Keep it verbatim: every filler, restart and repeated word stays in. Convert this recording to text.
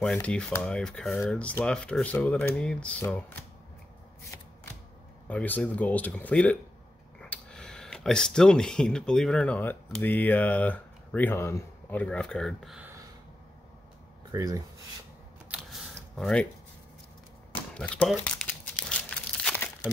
twenty-five cards left or so that I need, so obviously the goal is to complete it. I still need, believe it or not, the uh, Rihan autograph card. Crazy. All right, next part.